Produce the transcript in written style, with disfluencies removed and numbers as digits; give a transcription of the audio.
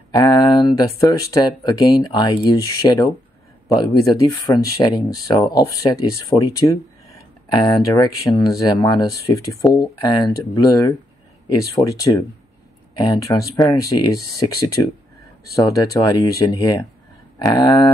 And the third step, again, I use shadow, but with a different setting. So offset is 42 and direction is minus 54 and blur is 42 and transparency is 62. So that's what I use in here. And